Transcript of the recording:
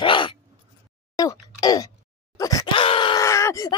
No.